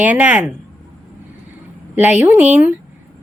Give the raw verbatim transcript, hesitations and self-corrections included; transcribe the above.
Pamayanan. Layunin.